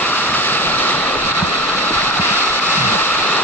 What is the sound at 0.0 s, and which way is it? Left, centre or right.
Vehicle, left.